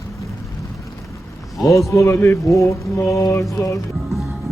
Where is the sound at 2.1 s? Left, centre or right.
Left.